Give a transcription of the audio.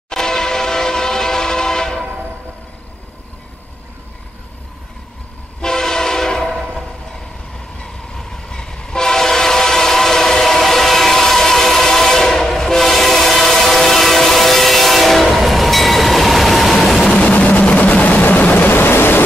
(no speech)